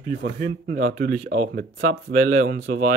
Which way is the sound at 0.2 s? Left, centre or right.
Right.